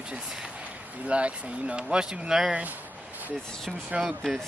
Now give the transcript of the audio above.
Just relax, and you know, once you learn this two stroke, the